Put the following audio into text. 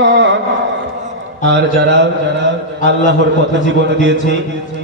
আর যারা আল্লাহর পথে জীবন দিয়েছে।